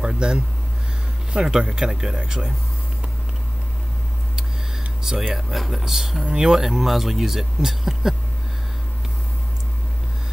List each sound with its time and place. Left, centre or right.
0.0 s speech: centre
5.0 s speech: centre
5.5 s speech: centre